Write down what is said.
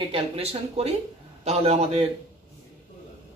Calculation করি, তাহলে আমাদের।